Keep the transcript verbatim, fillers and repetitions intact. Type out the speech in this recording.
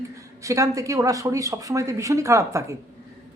সেখান থেকে ওনার শরীর সবসময়তে ভীষণই খারাপ থাকে।